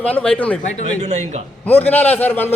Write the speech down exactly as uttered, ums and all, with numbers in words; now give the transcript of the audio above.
వాళ్ళు బయట ఉన్నాయి. బయట ఉన్నాయి ఇంకా. మూడు దినాలా సార్ బండ్లు.